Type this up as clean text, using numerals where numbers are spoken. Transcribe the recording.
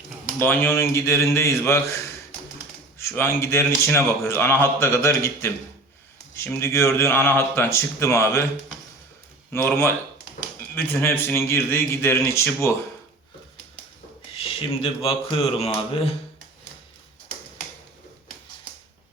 Banyonun giderindeyiz bak. Şu an giderin içine bakıyoruz. Ana hatta kadar gittim. Şimdi gördüğün ana hattan çıktım abi. Normal bütün hepsinin girdiği giderin içi bu. Şimdi bakıyorum abi.